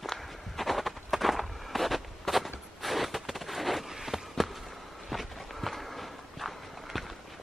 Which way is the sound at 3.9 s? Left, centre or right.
Centre.